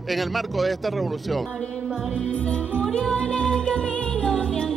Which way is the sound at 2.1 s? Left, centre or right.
Left.